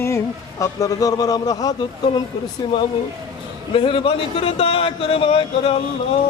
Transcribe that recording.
আপনার দরবার আমরা হাত উত্তোলন করেছি মাবুদ, মেহেরবানি করে দয়া করে মায়া করে আল্লাহ।